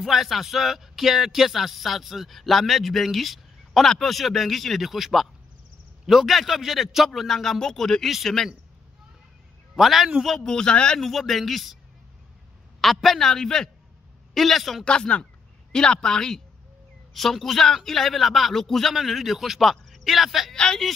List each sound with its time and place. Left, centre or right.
0.0 s speech: centre
7.2 s speech: centre
9.8 s speech: centre
10.2 s speech: centre
11.0 s speech: centre
12.8 s speech: centre
14.9 s speech: left; by 20.5 s centre
20.5 s speech: centre